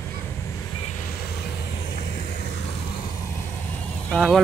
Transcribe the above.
ها هو.